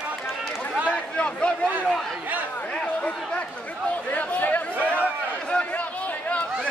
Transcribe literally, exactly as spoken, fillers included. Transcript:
Go to the back, Leon. Go, roll it on. Yes, go to the back. Stay up, stay up, stay up, stay up, stay up.